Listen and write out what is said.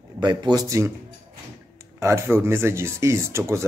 By posting heartfelt messages is Thokozani.